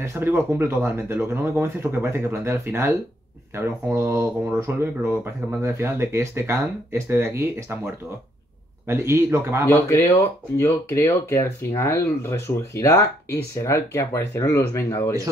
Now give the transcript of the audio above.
Esta película cumple totalmente. Lo que no me convence es lo que parece que plantea al final. Ya veremos cómo lo resuelve, pero lo que parece que plantea al final de que este Kang, este de aquí, está muerto, ¿vale? Y lo que va a Yo creo que al final resurgirá y será el que aparecerán los Vengadores. Eso.